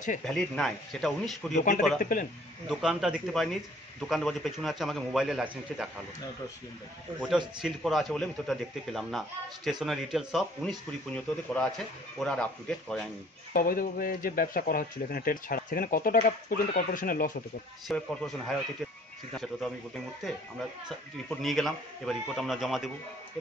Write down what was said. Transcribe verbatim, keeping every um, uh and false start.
Valid নাই, সেটা উনিশ কোটি অবধি করা। দোকানটা দেখতে পেলেন? দোকানটা দেখতে পাইনি, দোকানটা বলছে পেছনে আছে, আমাকে মোবাইলে লাইসেন্সে দেখালো, ওটা সিল করা আছে বলে ভিতরটা দেখতে পেলাম না। Stationery retail shop উনিশ কুড়ি পর্যন্ত করা আছে, ওরা আর up to date করায়নি। অবৈধভাবে যে ব্যবসা করা হচ্ছিল এখানে ট্রেড ছাড়া, সেখানে কত টাকা পর্যন্ত কর্পোরেশনের লস হতে পারে? সে corporation higher authority সিদ্ধান্ত, সেটা তো আমি বলতে মুহূর্তে আমরা রিপোর্ট নিয়ে গেলাম, এবার রিপোর্ট আমরা জমা দেবো।